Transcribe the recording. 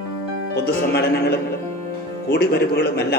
പൊതുസമ്മേളനങ്ങളും കൂടിവരവുകളുമെല്ലാം.